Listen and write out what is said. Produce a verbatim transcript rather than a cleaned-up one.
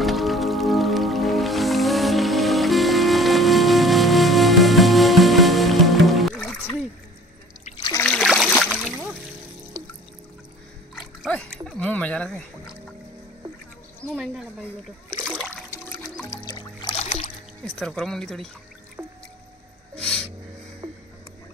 ओए मुंह में जा रहा है, मुंह में डाला भाई लोटो। इस तरफ करो मुंडी थोड़ी।